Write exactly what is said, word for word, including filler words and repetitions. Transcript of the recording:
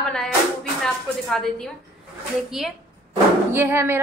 बनाया है वो भी मैं आपको दिखा देती हूँ। देखिए ये है मेरा।